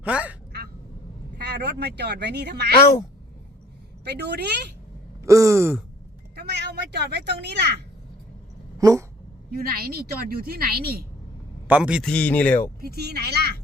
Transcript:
ฮะ เอาค่ารถมาจอดไว้นี่ทำไม เอ้า ไปดูดิ เออ ทำไมเอามาจอดไว้ตรงนี้ล่ะ นุ อยู่ไหนนี่จอดอยู่ที่ไหนนี่ ปั๊มพีทีนี่เร็ว พีทีไหนล่ะ?